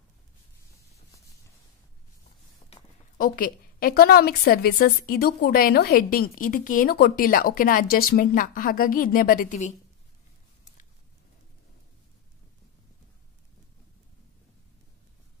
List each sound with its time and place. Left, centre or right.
3.2 s a woman's voice: left